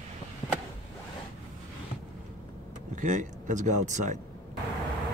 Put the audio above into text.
Okay, let's go outside.